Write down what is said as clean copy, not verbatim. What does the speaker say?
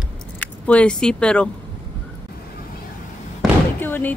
Pues sí, pero... Ay, qué bonito.